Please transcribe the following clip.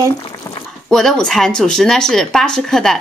我的午餐主食呢是80克的。